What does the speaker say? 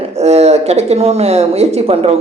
கிடைக்கணும்னு முயற்சி பண்ணுறவங்க.